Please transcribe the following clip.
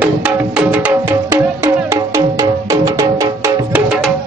(no speech)